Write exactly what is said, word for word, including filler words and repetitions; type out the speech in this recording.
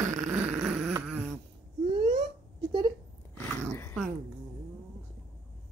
うん、してる。